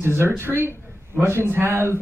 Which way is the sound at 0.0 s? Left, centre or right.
Right.